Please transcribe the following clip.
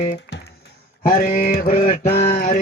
Hare Krishna.